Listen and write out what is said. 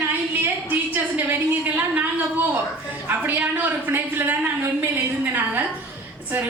9லயே teachers வெட்டிங்குக்கெல்லாம் நாங்கள் போவோம். அப்படியான ஒரு பிணைப்பில் தான் நாங்கள் உண்மையில் இருந்த நாங்கள். சார்.